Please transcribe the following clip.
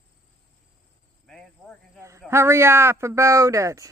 Man's work is never done. Hurry up about it.